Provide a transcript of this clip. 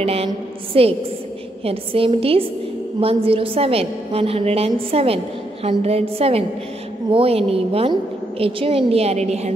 106. Here same it is 107, 107, 107, ONE 1, HUNDRED.